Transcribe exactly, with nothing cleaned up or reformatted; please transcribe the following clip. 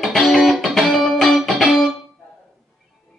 (no speech)